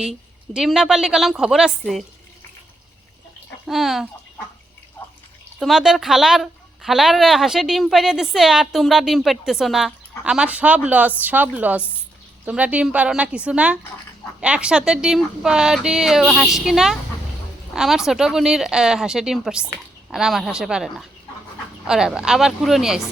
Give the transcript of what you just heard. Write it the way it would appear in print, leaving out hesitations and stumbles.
ডিম না পারলে কলাম খবর আসছে। হ্যাঁ, তোমাদের খালার খালার হাঁসে ডিম পেড়ে দিছে আর তোমরা ডিম পাড়তেছো না। আমার সব লস, সব লস। তোমরা ডিম পারো না কিছু না, একসাথে ডিম হাঁস কিনা। আমার ছোটো বোনের হাঁসে ডিম পারছে আর আমার হাঁসে পারে না। ওরা আবার কুড়ো নিয়ে আইছে।